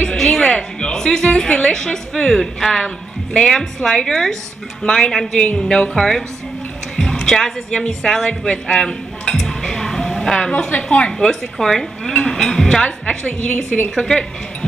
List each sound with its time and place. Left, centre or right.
0.2 s music: centre
1.0 s a woman's voice: centre
8.3 s dishes: centre
10.8 s speech: left
11.1 s a woman's voice: centre
13.9 s a woman's voice: centre